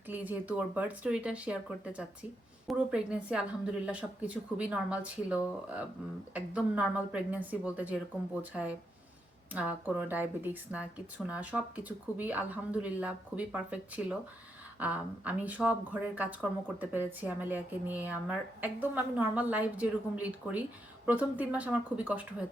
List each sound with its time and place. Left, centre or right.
0.1 s a woman's voice: centre